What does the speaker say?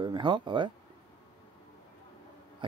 Ve mejor, a ver.